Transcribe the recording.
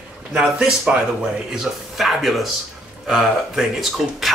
Now this, by the way, is a fabulous thing. It's called